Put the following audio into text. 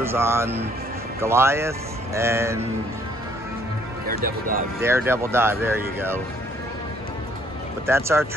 On Goliath and Daredevil Dive. Daredevil Dive, there you go. But that's our